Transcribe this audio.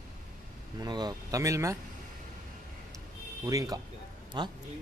मुनगाकु तमिल में मुरिंका। हाँ।